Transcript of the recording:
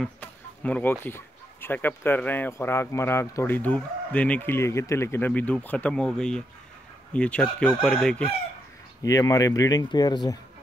मुर्गों की चेकअप कर रहे हैं, खुराक मराक थोड़ी धूप देने के लिए कहते, लेकिन अभी धूप ख़त्म हो गई है। ये छत के ऊपर देखें, ये हमारे ब्रीडिंग पेयर्स हैं।